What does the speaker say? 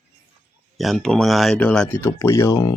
Yan po mga idol, at ito po yung